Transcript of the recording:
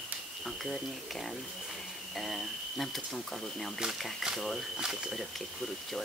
A környéken. Nem tudtunk aludni a békáktól, akik örökké kurutyoltak.